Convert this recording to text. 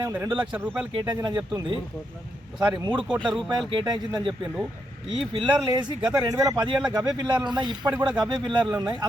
2 లక్షల రూపాయలు కేటాయించిందని చెప్తుంది. సారీ, 3 కోట్ల రూపాయలు కేటాయించిందని చెప్పిండ్రు. ఈ పిల్లర్లు వేసి గత 2017లో గవే పిల్లర్లు ఉన్నాయి, ఇప్పటికి కూడా గవే పిల్లర్లు ఉన్నాయి.